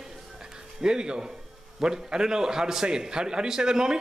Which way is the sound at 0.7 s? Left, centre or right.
Centre.